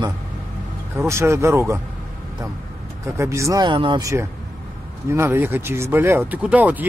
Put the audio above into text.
Хорошая дорога. Там, как объездная она вообще. Не надо ехать через Баляево. Ты куда вот